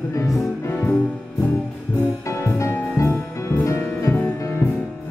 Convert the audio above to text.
Tres.